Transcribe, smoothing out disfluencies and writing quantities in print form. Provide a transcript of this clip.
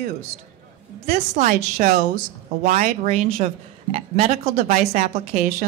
Used. This slide shows a wide range of medical device applications.